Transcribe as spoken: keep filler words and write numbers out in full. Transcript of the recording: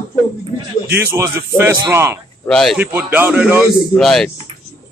This was the first round. Right. People doubted us. Right.